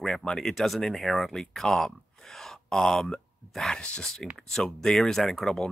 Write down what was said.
Grant money. It doesn't inherently come. That is just, so there is that incredible.